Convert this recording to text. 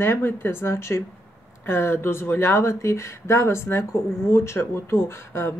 Nemojte, znači, dozvoljavati da vas neko uvuče u tu.